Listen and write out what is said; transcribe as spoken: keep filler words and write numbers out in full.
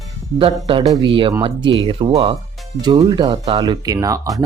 ದಟ್ಟಡವಿಯ ಮಧ್ಯೆ ಇರುವ ಜೋಯಿಡಾ ತಾಲೂಕಿನ.